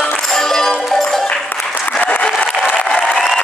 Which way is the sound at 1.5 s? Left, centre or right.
Left.